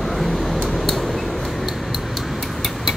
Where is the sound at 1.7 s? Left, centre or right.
Centre.